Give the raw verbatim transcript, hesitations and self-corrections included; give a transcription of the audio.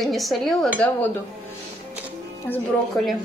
Не солила, да, воду с брокколи?